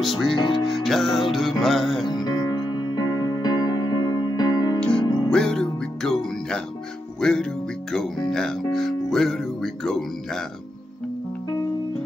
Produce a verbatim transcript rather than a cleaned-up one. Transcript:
Sweet child of mine. Where do we go now? Where do we go now? Where do we go now?